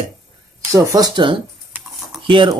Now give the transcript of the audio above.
So first here.